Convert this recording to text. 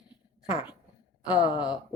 ค่ะ